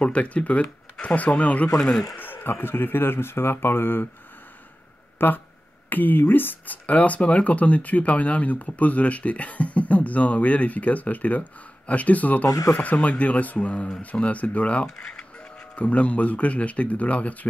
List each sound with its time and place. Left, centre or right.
0.0 s speech: left
1.8 s speech: centre
2.1 s speech: left
5.2 s speech: left
13.8 s speech: centre
14.2 s speech: left
15.0 s speech: centre
15.7 s speech: left